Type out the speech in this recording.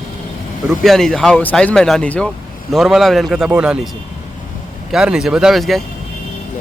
રૂપિયાની હાવ સાઇઝમાં નાની છે. નોર્મલ આવે ને એના કરતાં બહુ નાની છે. ક્યારની છે બતાવે છે ક્યાંય?